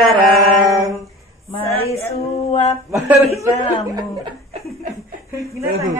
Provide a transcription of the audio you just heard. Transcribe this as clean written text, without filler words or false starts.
Mari suap kamu. Gimana?